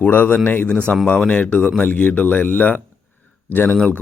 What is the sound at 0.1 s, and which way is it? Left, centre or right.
Speech, left.